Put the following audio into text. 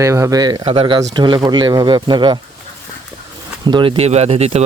এভাবে আদার গাছ ঢলে পড়লে এভাবে আপনারা দড়ি দিয়ে বেঁধে দিতে।